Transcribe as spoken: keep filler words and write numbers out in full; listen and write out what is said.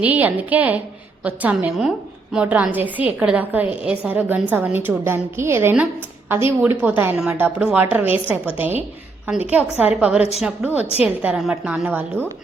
అందుకే వచ్చాం మేము. మోటార్ ఆన్ చేసి ఎక్కడ దాకా వేసారో గన్స్ అవన్నీ చూడడానికి. ఏదైనా అది ఊడిపోతాయి అన్నమాట, అప్పుడు వాటర్ వేస్ట్ అయిపోతాయి. అందుకే ఒకసారి పవర్ వచ్చినప్పుడు వచ్చి వెళ్తారనమాట నాన్న వాళ్ళు.